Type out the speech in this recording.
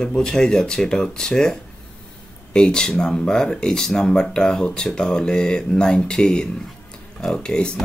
বোঝাই যাচ্ছে এটা হচ্ছে H number. H নাম্বারটা হচ্ছে তাহলে 19। ওকে, এইচ।